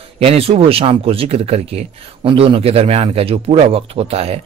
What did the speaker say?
यानी सुबह शाम को जिक्र करके उन दोनों के दरमियान का जो पूरा वक्त होता है।